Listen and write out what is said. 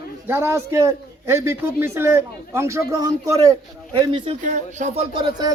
যারা আজকে এই বিক্ষোভ মিছিলে অংশগ্রহণ করে এই মিছিলকে সফল করেছে।